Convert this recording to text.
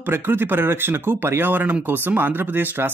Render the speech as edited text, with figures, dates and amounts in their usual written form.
ప్రకృతి పరిరక్షణకు, పర్యావరణం కోసం ఆంధ్రప్రదేశ్ రాష్ట్ర